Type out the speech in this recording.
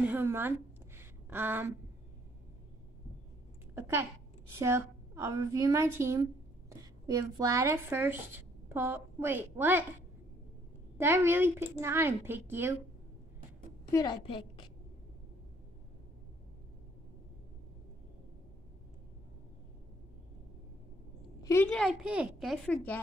Home run. Okay, so I'll review my team. We have Vlad at first. Paul, wait, what? Did I really pick? No, I didn't pick you. Who did I pick? Who did I pick? I forget.